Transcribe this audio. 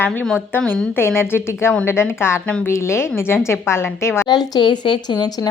Family మొత్తం ఇంత ఎనర్జెటిక్గా ఉండడానికి కారణం వీళ్ళే. నిజం చెప్పాలంటే వాళ్ళు చేసే చిన్న చిన్న.